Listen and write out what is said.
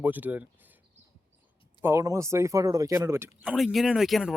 സംഭവിച്ചിട്ടില്ല. അപ്പോൾ അതുകൊണ്ട് നമുക്ക് സേഫായിട്ട് ഇവിടെ വെക്കാനായിട്ട് പറ്റും. നമ്മളിങ്ങനെയാണ് വെക്കാനായിട്ട്.